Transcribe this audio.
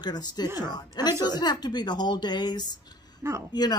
Going to stitch on. And it doesn't have to be the whole days. No.